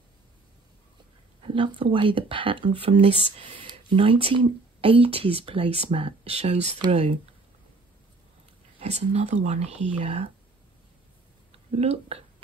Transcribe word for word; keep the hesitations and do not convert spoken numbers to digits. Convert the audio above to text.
I love the way the pattern from this nineteen eighties placemat shows through. There's another one here. Look.